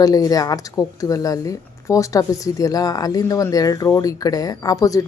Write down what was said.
ಇದೆ. ಆರ್ಚ್ಗೆ ಹೋಗ್ತೀವಲ್ಲ, ಅಲ್ಲಿ post office ಇದೆಯಲ್ಲ, ಅಲ್ಲಿಂದ ಒಂದು ಎರಡು ರೋಡ್ ಈ ಕಡೆ ಆಪೋಸಿಟ್.